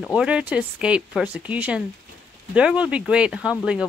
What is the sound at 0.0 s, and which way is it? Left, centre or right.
Speech, centre.